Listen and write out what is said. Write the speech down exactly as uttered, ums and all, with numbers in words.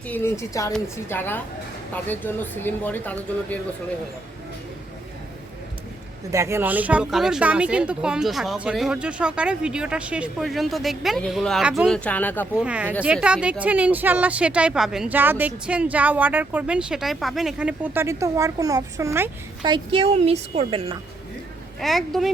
তিন ইঞ্চি চার ইঞ্চি যারা, তাদের জন্য স্লিম বডি, তাদের জন্য দেড় বছরে হয়ে যাবে। দেখেন অনেকগুলো কালেকশন সবগুলোর দামই কিন্তু কম আছে, ধৈর্য থাকছে। সহকারে। ধৈর্য সহকারে ভিডিওটা শেষ পর্যন্ত দেখবেন। এগুলো এবং চায়না কাপড়, ঠিক আছে? হ্যাঁ, যেটা সিল্ক দেখছেন ইনশাল্লাহ সেটাই পাবেন। যা দেখছেন, যা অর্ডার করবেন সেটাই পাবেন। এখানে প্রতারিত হওয়ার কোনো অপশন নাই, তাই কেউ মিস করবেন না একদমই।